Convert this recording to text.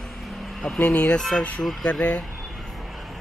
अपने Neeraj sir shoot कर रहे हैं।